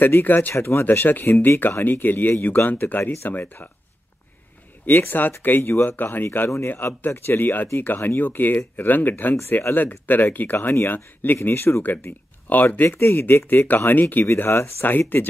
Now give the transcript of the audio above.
सदी का छठवां दशक हिंदी कहानी के लिए युगांतकारी समय था। एक साथ कई युवा कहानीकारों ने अब तक चली आती कहानियों के रंग ढंग से अलग तरह की कहानियां लिखनी शुरू कर दी और देखते ही देखते कहानी की विधा साहित्य।